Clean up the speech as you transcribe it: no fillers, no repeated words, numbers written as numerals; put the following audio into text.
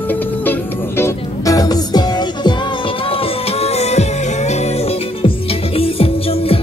이젠 좀.